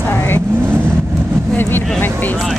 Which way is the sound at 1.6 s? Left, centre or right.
Left.